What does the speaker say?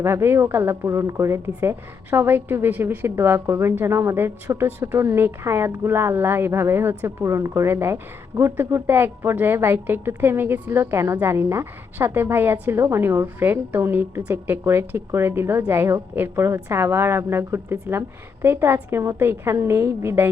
যেভাবেই হোক আল্লাহ পূরণ করে দিছে। সবাই একটু বেশি বেশি দোয়া করবেন যেন আমাদের ছোট ছোট নেক হায়াতগুলো আল্লাহ এভাবে হচ্ছে পূরণ করে দেয়। ঘুরতে ঘুরতে এক পর্যায়ে বাইকটা একটু থেমে গেছিল, কেন জানি না। সাথে ভাইয়া ছিল, মানে ওর ফ্রেন্ড, তো উনি একটু চেক টেক করে ঠিক করে দিল। যাই হোক, এরপর হচ্ছে আবার আমরা ঘুরতেছিলাম। তো এই তো আজকের মতো এখানেই বিদায়।